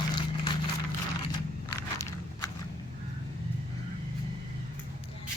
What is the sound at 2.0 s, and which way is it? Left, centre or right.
Biting, centre.